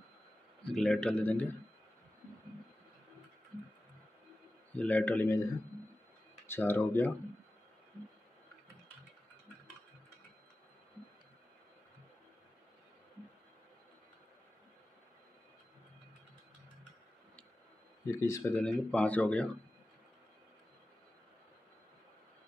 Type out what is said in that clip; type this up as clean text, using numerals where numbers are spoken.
एक लेटरल दे देंगे, ये लेटरल इमेज है। 4 हो गया। एक इस पे दे देंगे, 5 हो गया।